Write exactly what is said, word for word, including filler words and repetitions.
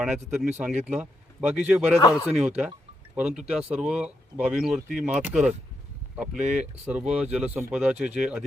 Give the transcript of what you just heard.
पाण्याचं तर मी सांगितलं, बाकीचे बऱ्याच अडचणी होत्या, परंतु त्या सर्व बाबींवरती मात करत आपले सर्व जलसंपदाचे जे अधि.